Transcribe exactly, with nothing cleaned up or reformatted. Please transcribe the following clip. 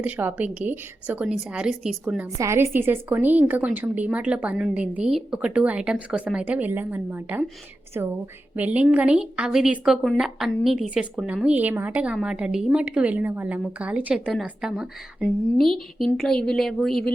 షాపింగ్కి. సో కొన్ని శారీస్ తీసుకున్నాము. శారీస్ తీసేసుకొని ఇంకా కొంచెం డీమార్ట్లో పని ఉండింది. ఒక టూ ఐటమ్స్ కోసం అయితే వెళ్ళామన్నమాట. సో వెళ్ళాం కానీ అవి తీసుకోకుండా అన్నీ తీసేసుకున్నాము. ఏ మాట ఆ మాట, డీమార్ట్కి వెళ్ళిన వాళ్ళము ఖాళీ చేత్తో వస్తామా? అన్నీ ఇంట్లో ఇవి లేవు, ఇవి.